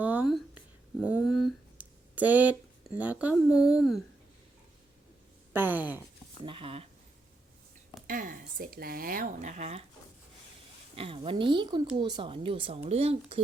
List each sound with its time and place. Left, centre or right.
0.0 s a sound: centre
1.0 s a woman's voice: centre
1.8 s a sound: centre
3.0 s a woman's voice: centre
5.5 s speech: centre
6.4 s speech: right
8.0 s speech: right
10.9 s speech: right